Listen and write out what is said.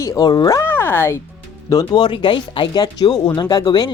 Alright! Don't worry guys, I got you. Unang gagawin,